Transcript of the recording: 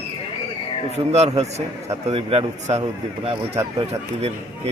খুব সুন্দর হচ্ছে, ছাত্রদের বিরাট উৎসাহ উদ্দীপনা এবং ছাত্রছাত্রীদেরকে।